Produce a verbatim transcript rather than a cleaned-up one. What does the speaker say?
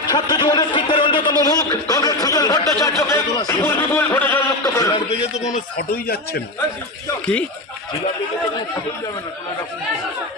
ছাত্র যুব নেতৃত্বের অন্যতম মুখ কমরেড সুজন ভট্টাচার্যকে বিপুল বিপুল ভোটে জয়যুক্ত করুন। জেলার পেজে তো কোনো ফটোই যাচ্ছে না। কি? জেলার পেজে তো কোনো ফটোই যাবে না, কোনো রকম।